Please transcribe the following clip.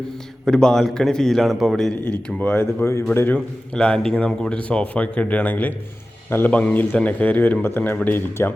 ഒരു ബാൽക്കണി ഫീലാണ് ഇപ്പോൾ ഇവിടെ ഇരിക്കുമ്പോൾ. അതായത് ഇപ്പോൾ ഇവിടെ ഒരു ലാൻഡിങ്, നമുക്കിവിടെ ഒരു സോഫ ഒക്കെ ഇടുകയാണെങ്കിൽ നല്ല ഭംഗിയിൽ തന്നെ കയറി വരുമ്പോൾ തന്നെ ഇവിടെ ഇരിക്കാം.